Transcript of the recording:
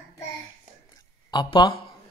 Apa.